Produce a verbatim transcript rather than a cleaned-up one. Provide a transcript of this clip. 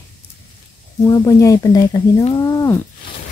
หัวบ่ใหญ่ปานใดค่ะพี่น้อง